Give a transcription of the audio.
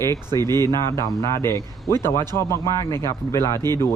X Series หน้าดำหน้าแดงอุ้ยแต่ว่าชอบมากๆนะครับ เวลาที่ดู